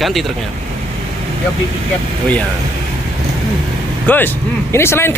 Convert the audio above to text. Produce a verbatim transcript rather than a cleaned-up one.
Ganti truknya. Dia beli tiket. Oh iya. Gus, hmm. Ini selain